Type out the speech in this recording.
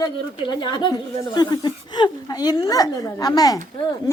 കീറത്തില്ല, ഞാനാ കീറുന്നെന്ന് പറ. ഇന്ന് അമ്മേ.